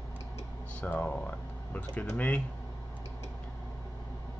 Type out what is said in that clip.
So looks good to me.